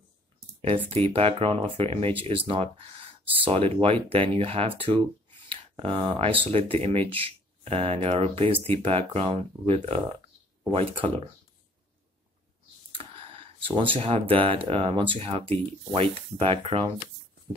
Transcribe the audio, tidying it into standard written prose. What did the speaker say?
If the background of your image is not solid white, then you have to isolate the image and replace the background with a white color. So once you have that, once you have the white background,